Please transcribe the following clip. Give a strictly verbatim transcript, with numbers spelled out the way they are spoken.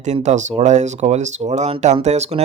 ఇంత సోడా వేసుకోవాలి. సోడా అంటే అంత వేసుకునే.